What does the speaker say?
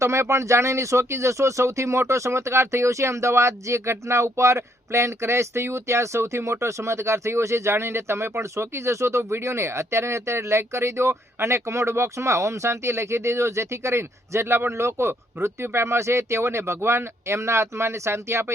તમે પણ જાણીને ચોંકી જશો. સૌથી મોટો ચમત્કાર થયો છે અમદાવાદ જે ઘટના ઉપર પ્લેન ક્રેશ થયું ત્યાં સૌથી મોટો ચમત્કાર થયો છે. જાણીને તમે પણ ચોંકી જશો. તો વિડીયોને અત્યારે ને અત્યારે લાઈક કરી દો અને કમેન્ટ બોક્સમાં ઓમ શાંતિ લખી દેજો, જેથી કરીને જેટલા પણ લોકો મૃત્યુ પામ્યા છે તેઓને ભગવાન એમના આત્માને શાંતિ આપે.